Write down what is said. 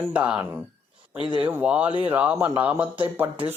கண்டான். இது வாலி ராம நாமத்தைப் பற்றி.